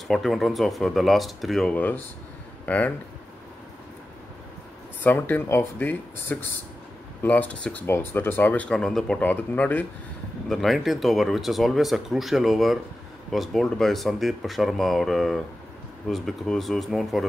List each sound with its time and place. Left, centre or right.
0.1 s speech: centre
2.6 s speech: centre
5.0 s speech: left
8.6 s speech: centre
9.2 s speech: left
10.5 s speech: centre